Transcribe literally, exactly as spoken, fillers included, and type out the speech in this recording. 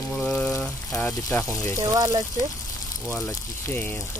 त्यामुळं ह्या आधी टाकून घ्यायचं. वालाचे वालाची शेंग.